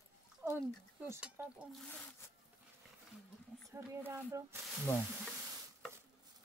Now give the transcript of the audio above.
اون دو شقب اون سریع برو. نه.